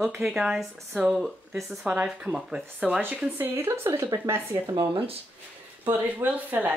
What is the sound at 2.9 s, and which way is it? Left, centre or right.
Speech, right.